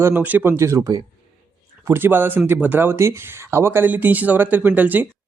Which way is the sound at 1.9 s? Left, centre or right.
Right.